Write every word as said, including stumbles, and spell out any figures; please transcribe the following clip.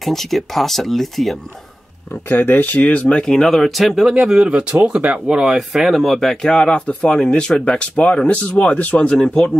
Can she get past that lithium? Okay, there she is, making another attempt. Now let me have a bit of a talk about what I found in my backyard after finding this redback spider, and this is why this one's an important